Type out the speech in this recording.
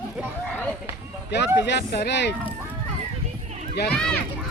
జాగ్రత్త జాగ్రత్త రే, జాగ్రత్త.